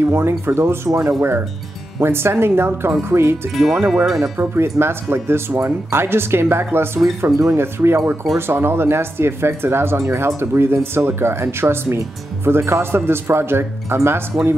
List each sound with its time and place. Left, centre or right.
0.1 s speech: right
0.8 s speech: right
2.0 s speech: right
3.5 s speech: centre
4.4 s speech: right